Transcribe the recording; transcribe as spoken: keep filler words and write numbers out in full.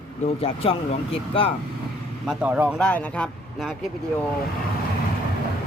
ดูจากช่องหลวงกิจก็ มาต่อรองได้นะครับนะคลิปวิดีโอ